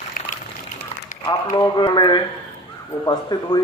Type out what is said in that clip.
आप लोग में उपस्थित हुई।